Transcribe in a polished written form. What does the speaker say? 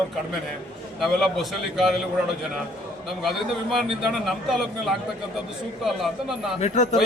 ಕಡಿಮೆನೆ. ನಾವೆಲ್ಲ ಬಸ್ಸಲ್ಲಿ, ಕಾರಲ್ಲಿ ಓಡಾಡೋ ಜನ. ನಮ್ಗೆ ಅದರಿಂದ ವಿಮಾನ ನಿಲ್ದಾಣ ನಮ್ಮ ತಾಲೂಕಿನಲ್ಲಿ ಆಗ್ತಕ್ಕಂಥದ್ದು ಸೂಕ್ತ ಅಲ್ಲ ಅಂತ ನನ್ನ.